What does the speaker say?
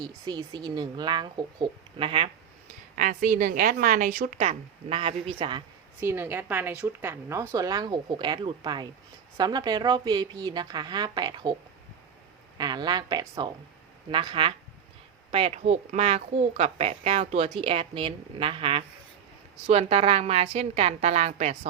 441 ล่าง 66 นะคะ41 แอดมาในชุดกันนะคะพี่พี่จ๋า41 แอดมาในชุดกันเนาะส่วนล่าง 66 แอดหลุดไปสำหรับในรอบ VIP นะคะ 586ล่าง 82 นะคะ 86 มาคู่กับ 89 ตัวที่แอดเน้นนะคะ ส่วนตารางมาเช่นกันตาราง